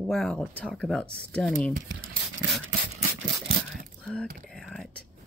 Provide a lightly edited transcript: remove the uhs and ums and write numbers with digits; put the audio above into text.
Wow, talk about stunning. Here, look at that. Look at.